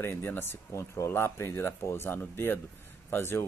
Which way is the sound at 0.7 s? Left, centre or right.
Left.